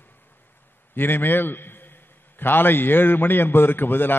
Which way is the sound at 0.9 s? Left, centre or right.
Left.